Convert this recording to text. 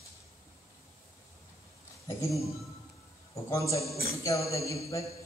है कि नहीं? वो कौन सा, उसमें क्या होता है गिफ्ट बैग?